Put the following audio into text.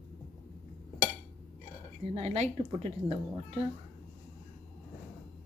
Then I like to put it in the water.